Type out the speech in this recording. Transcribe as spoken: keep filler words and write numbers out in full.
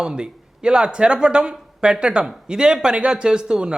ఉంది. ఇలా చెరపటం, పెట్టటం ఇదే పనిగా చేస్తూ ఉన్నాడు.